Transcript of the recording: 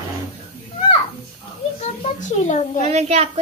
ये गंदा छीलेंगे। हम आपको।